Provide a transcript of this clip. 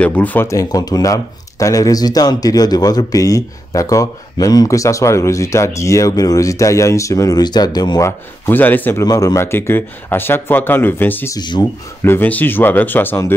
Des boules fortes incontournables. Dans les résultats antérieurs de votre pays, d'accord, même que ça soit le résultat d'hier ou bien le résultat il y a une semaine, le résultat d'un mois, vous allez simplement remarquer que à chaque fois quand le 26 joue, le 26 joue avec 62.